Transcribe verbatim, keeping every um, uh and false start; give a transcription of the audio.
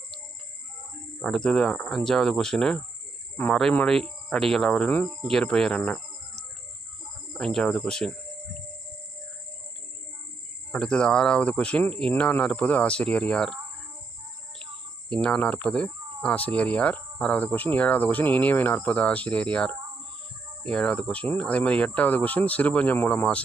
அடுத்தது அஞ்சாவது கொஷின், மறைமலை அடிகள் அவர்களின் இயற்பெயர் என்ன? அஞ்சாவது கொஷின். அடுத்தது ஆறாவது கொஷின், இன்னா நாற்பது ஆசிரியர் யார்? இன்னா நாற்பது ஆசிரியர் யார்? ஆறாவது கொஷின். ஏழாவது கொஷின், இனியவை நாற்பது ஆசிரியர் யார்? ஏழாவது கொஷின். அதே மாதிரி எட்டாவது கொஷின், சிறுபஞ்ச மூலம் ஆசிரியர்.